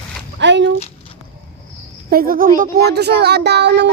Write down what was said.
Ay no. May gagamba po doon sa dahon ng